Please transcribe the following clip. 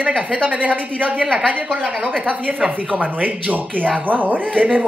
Tiene caseta, me deja a mí tirado aquí en la calle con la calor que está haciendo. Francisco Manuel, ¿yo qué hago ahora? ¿Qué me